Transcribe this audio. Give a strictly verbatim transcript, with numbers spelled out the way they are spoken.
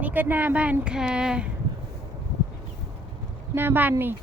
นี่ก็หน้าบ้านค่ะ หน้าบ้านนี่